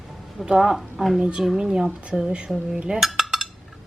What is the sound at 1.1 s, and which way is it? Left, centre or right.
A woman's voice, right.